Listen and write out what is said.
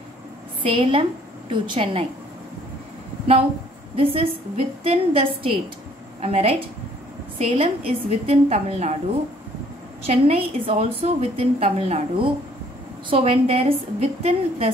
Salem to Chennai. Now this is within the state, am I right? Salem is within Tamil Nadu. Chennai is also within Tamil Nadu. So when there is within the